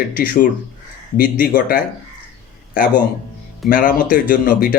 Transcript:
টিস্যুর বৃদ্ধি ঘটায় এবং মেরামতের জন্য।